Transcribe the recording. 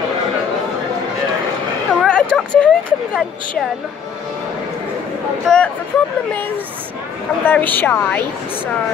And we're at a Doctor Who convention. But the problem is I'm very shy, so.